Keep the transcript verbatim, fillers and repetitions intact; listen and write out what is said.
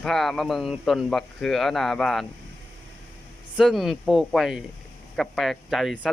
พามาเมืองต้นบักเขือหน้าบ้าน ซึ่งปลูกไว้ก็แปลกใจซะ